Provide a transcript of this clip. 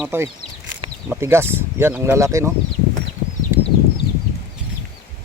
To eh. Matigas. Yan, ang lalaki, no.